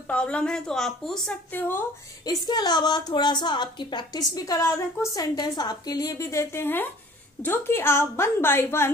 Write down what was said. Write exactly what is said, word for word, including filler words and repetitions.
Problem है तो आप पूछ सकते हो। इसके अलावा थोड़ा सा आपकी प्रैक्टिस भी करा दें, कुछ सेंटेंस आपके लिए भी देते हैं जो कि आप one by one.